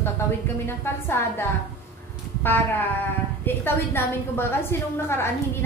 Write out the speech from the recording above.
Tatawid kami ng kalsada para itawid namin kumbaga kasi nung nakaraan hindi.